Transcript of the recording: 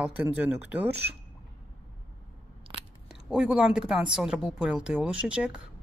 Altın dönüktür. Uygulandıktan sonra bu pırıltı oluşacak.